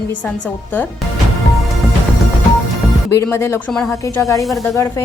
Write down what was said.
फडणवीसांचं उत्तर. बीडमध्ये लक्ष्मण हाकेच्या गाडीवर दगडफेक.